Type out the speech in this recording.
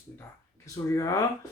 그래서 우리가